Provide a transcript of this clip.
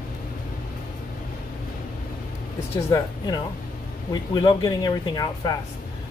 It's just that, you know, we love getting everything out fast.